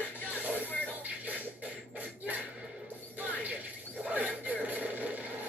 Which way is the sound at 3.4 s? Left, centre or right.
Right.